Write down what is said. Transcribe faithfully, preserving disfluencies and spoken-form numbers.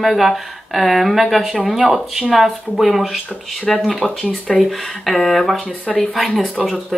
Mega, e, mega się nie odcina. Spróbuję może jeszcze taki średni odcień z tej e, właśnie serii. Fajne jest to, że tutaj